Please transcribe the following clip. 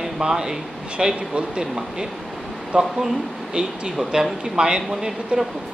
মা এই বিষয়টি বলতেন মাকে, তখন এইটি হতো। এমনকি মায়ের মনের ভেতরে খুব।